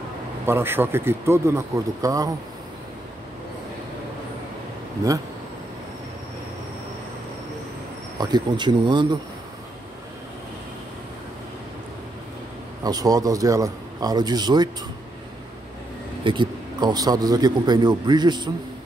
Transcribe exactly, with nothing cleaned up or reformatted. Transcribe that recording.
Para-choque aqui todo na cor do carro, né? Aqui continuando. As rodas dela, aro dezoito. Aqui, calçadas aqui com pneu Bridgestone.